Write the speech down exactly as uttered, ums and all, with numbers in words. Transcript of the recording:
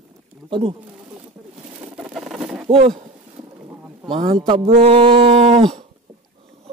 Aduh. Wah. Mantap, bro.